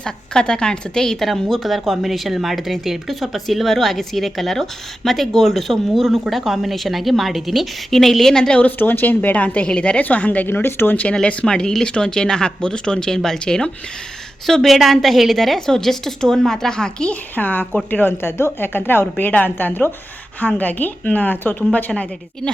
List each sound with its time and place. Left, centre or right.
0.0 s a woman's voice: centre
8.8 s a woman's voice: left
10.5 s a woman's voice: left
11.0 s a woman's voice: centre
17.3 s speech: left
17.9 s a woman's voice: left